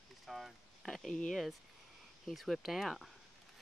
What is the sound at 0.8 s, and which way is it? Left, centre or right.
Speech, centre.